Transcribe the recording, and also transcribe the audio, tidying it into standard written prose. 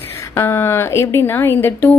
எப்படின்னா இந்த 2